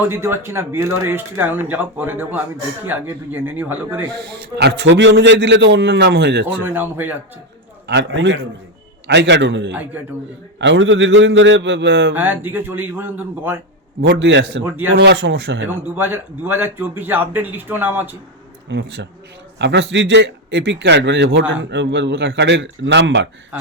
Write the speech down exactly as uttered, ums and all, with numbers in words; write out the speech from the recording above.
দিতে পারছি না, বিএলআর এসেছিল, আমি বললাম, যাও পরে দেবো, আমি দেখি আগে একটু জেনে নিই ভালো করে। আর ছবি অনুযায়ী দিলে তো অন্য নাম হয়ে যাচ্ছে। অন্য নাম হয়ে যাচ্ছে। আর উনি I card অনুযায়ী। I card অনুযায়ী। আর উনি তো দীর্ঘদিন ধরে আহ, আহ, হ্যাঁ, দিকে চল্লিশ বছর ধরুন গড় ভোট দিয়ে আসছেন, ভোট দিয়ে কোনো আর সমস্যা হয় না। এবং দু হাজার দু হাজার চব্বিশে আপডেট লিস্টও নাম আছে। আচ্ছা, আপনার স্ত্রীর যে এপিক কার্ড, মানে যে ভোট কার্ডের নাম্বার।